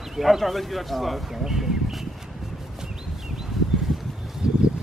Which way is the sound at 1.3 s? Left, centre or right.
Centre.